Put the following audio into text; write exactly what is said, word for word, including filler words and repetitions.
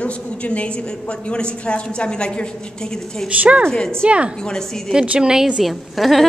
Middle school gymnasium, what, you wanna see classrooms? I mean, like you're, you're taking the tape Sure, for the kids. yeah. You wanna see the... The gymnasium.